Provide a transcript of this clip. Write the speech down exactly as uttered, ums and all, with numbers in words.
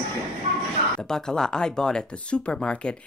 The baccalà I bought at the supermarket.